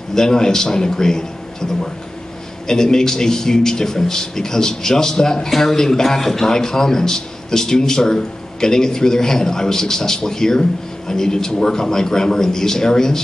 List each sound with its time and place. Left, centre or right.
0.1 s a man's voice: centre